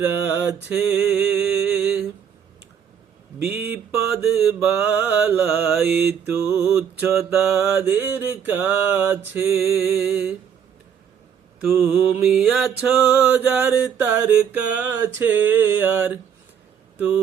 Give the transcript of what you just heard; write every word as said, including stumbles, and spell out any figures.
আছে, বিপদ বালাই তুচ্ছ তাদের কাছে। তুমি আছো যার তার কাছে আর।